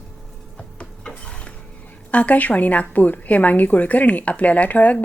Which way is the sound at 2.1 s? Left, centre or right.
Left.